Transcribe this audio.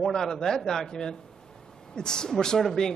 Born out of that document, we're sort of being